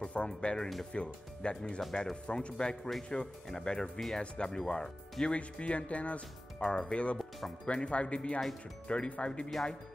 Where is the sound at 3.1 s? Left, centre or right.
Left.